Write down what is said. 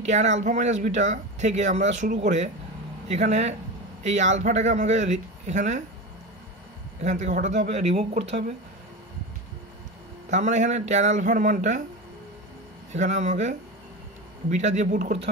Tan alpha minus beta থেকে আমরা শুরু করে এখানে এই আলফাটাকে আমাকে এখান থেকে হটাতে হবে, রিমুভ করতে হবে। তার মানে এখানে ট্যান আলফার মানটা এখানে আমাকে বিটা দিয়ে পুট করতে হবে।